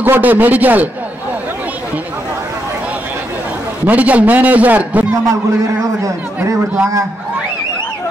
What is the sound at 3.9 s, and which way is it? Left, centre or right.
A man's voice, right.